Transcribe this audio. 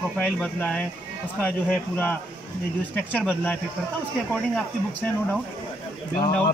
Profile बदला है, उसका जो है पूरा जो स्ट्रक्चर बदला है पेपर का, उसके अकॉर्डिंग आपकी बुक्स हैं, no doubt, beyond doubt.